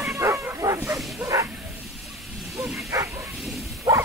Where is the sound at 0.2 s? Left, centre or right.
Right.